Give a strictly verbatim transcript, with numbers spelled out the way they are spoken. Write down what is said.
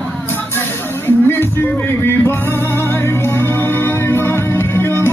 Miss you baby, bye bye bye.